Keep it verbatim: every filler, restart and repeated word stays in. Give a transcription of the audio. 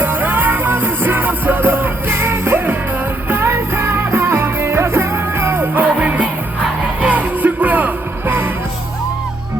알아줄 순 없어도 지금은 날 사랑해줘. Oh, 친구야.